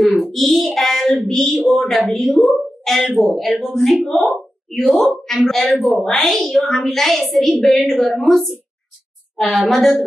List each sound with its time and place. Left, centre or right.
0.0 s hands: centre
1.2 s a sound: centre
1.9 s a woman's voice: centre
4.1 s speech: left
5.2 s a woman's voice: centre